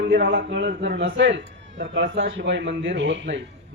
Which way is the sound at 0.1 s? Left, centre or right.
Right.